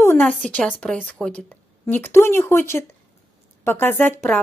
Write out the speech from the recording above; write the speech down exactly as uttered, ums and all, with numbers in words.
У нас сейчас происходит? Никто не хочет показать правду.